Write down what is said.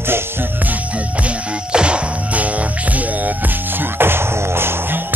About the nigga with a Tech 9 trying to take mine.